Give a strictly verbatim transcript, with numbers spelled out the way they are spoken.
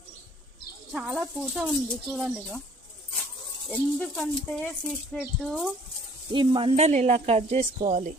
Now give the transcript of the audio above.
చాలా పూత ఉంది చూడండి ఇగో. ఎందుకంటే సీక్రెట్, ఈ మండలు ఇలా కట్ చేసుకోవాలి.